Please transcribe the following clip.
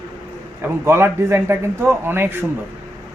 এবং গলার ডিজাইনটা কিন্তু অনেক সুন্দর।